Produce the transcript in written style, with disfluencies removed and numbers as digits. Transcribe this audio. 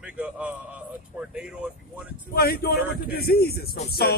Make a tornado if he wanted to. Well, he's doing it with the diseases from